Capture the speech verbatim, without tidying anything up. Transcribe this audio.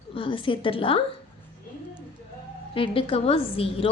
வாங்க சேர்த்துடலாம். ரெண்டு கமா ஜீரோ.